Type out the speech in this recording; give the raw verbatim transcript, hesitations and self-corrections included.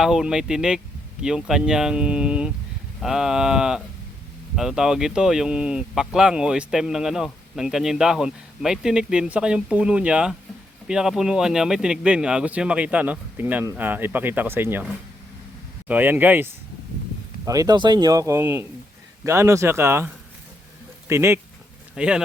Dahon may tinik, yung kanyang ah, ano tawag ito, yung paklang o stem ng ano, ng kanyang dahon, may tinik din. Sa kanyang puno niya, pinakapunuan niya, may tinik din. Ah, gusto niyo makita, no? Tingnan, ah, ipakita ko sa inyo. So ayan guys, pakita ko sa inyo kung gaano siya ka tinik. Ayan.